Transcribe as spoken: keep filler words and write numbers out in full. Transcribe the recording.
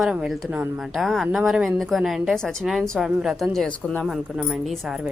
వెళ్తున్నాం అనమాట. అన్నవరం ఎందుకు అని అంటే సత్యనారాయణ స్వామి వ్రతం చేసుకుందాం అనుకున్నామండి ఈసారి.